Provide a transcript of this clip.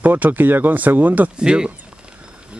Potro Quillacón segundo. Sí.